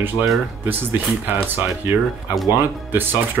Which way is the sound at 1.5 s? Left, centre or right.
Right.